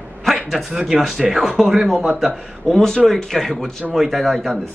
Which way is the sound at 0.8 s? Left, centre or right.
Centre.